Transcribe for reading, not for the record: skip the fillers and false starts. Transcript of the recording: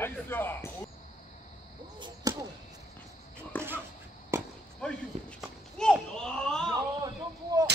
나이스. 오! 야, 점프가.